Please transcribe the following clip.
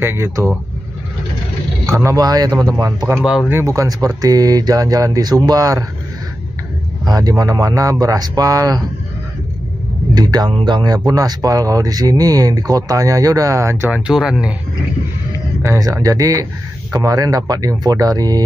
Kayak gitu. Karena bahaya teman-teman. Pekanbaru ini bukan seperti jalan-jalan di Sumbar. Nah, di mana-mana beraspal, di gang-gangnya pun aspal. Kalau di sini di kotanya aja udah hancur-hancuran nih. Jadi kemarin dapat info dari